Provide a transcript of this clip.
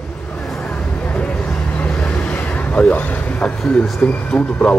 Aí, ó. Aqui eles têm tudo pra